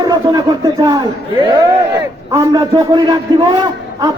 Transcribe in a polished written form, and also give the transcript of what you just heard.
রচনা করতে চাই। আমরা যখনই ডাক দিব।